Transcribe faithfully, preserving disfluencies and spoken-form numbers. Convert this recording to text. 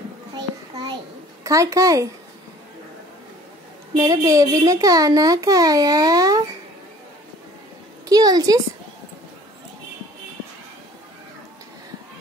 खाई खाई। मेरे बेबी ने खाना खाया। কি বলছিস?